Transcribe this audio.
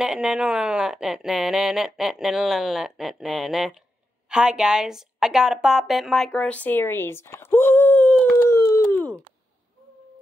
Hi guys, I got a Pop It Micro Series. Woohoo!